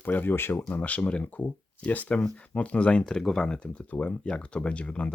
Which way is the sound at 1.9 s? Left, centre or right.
Left.